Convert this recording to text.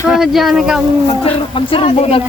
Ah, diyan ka. Pansirbo.